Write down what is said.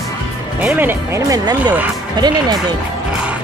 Wait a minute, wait a minute, let me do it. Put it in there, dude.